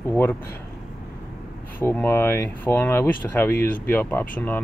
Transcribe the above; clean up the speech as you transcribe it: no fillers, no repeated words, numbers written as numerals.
Work for my phone. I wish to have a USB option on.